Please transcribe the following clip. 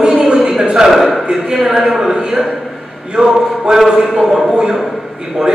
Mínimo indispensable que tiene el área protegida, yo puedo decir con orgullo, y por